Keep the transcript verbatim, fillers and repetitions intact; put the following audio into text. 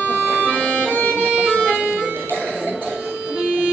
Il n'a pas chanté.